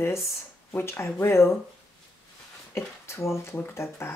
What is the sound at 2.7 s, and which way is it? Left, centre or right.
Speech, left.